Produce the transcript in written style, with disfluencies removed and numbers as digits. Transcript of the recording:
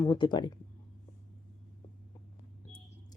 হতে পারে।